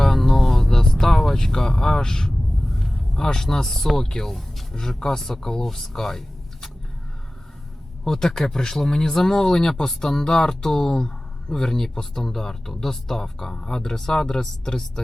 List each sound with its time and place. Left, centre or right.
0.0 s vehicle: centre
1.2 s a sound: centre
2.0 s vehicle: centre
2.6 s a sound: centre
3.4 s speech: centre
4.7 s speech: centre
8.0 s speech: centre